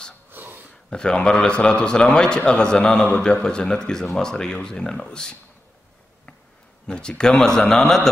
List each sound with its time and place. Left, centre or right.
0.3 s a sound: right
0.8 s a man's voice: centre
6.9 s a man's voice: centre